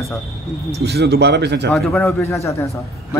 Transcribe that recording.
Sir. उसी से दोबारा बेचना चाहते हैं? हाँ, दोबारा बेचना चाहते हैं सर।